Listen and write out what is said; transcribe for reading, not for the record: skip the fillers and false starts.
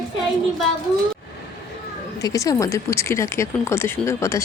বাবু। দেখেছো আমাদের পুচকি রাখি এখন কত সুন্দর কথা।